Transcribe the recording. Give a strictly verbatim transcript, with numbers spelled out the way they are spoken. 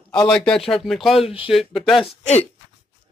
I like that Trapped in the Closet shit, but that's it.